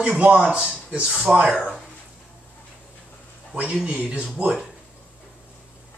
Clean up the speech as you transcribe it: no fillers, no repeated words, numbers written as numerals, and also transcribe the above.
You want is fire. What you need is wood.